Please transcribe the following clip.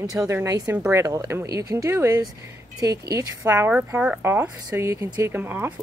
until they're nice and brittle. And what you can do is take each flower part off, so you can take them off,